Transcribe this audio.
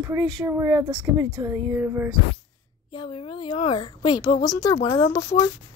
Pretty sure we're at the Skibidi Toilet universe. Yeah, we really are. Wait, but wasn't there one of them before?